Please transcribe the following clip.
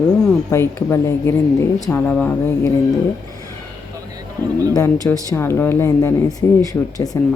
పైకి భలే ఎగిరింది, చాలా బాగా ఎగిరింది. దాన్ని చూసి చాలా రోజులు అయిందనేసి షూట్ చేశాను.